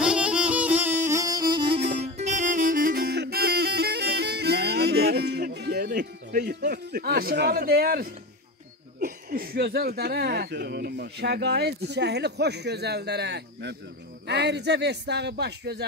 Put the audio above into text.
Aşıqalı deyər üç gözəl dərə, şəqaiq çiçəkli xoş gözəl dərə, əyricə vestağı baş gözəl.